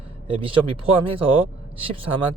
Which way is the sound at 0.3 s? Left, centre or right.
Right.